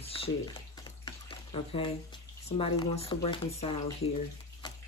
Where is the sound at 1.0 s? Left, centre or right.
Centre.